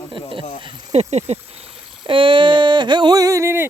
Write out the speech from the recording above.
เออเฮ้ยอุ้ยนี่นี่